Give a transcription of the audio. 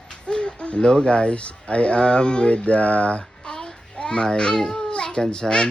Hello guys, I am with my second son.